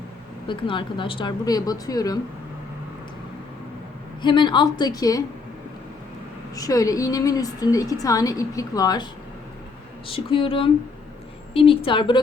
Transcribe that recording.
Bakın arkadaşlar, buraya batıyorum. Hemen alttaki şöyle iğnemin üstünde iki tane iplik var. Çıkıyorum. Bir miktar bırak.